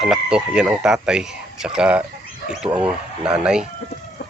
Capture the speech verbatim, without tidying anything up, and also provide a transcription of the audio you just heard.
Anak to, yan ang tatay, tsaka ito ang nanay.